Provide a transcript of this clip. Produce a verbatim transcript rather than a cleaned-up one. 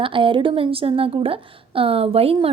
ಆ ಎರಡು ಮೆಣಸನ್ನು ಕೂಡ ವೈನ್.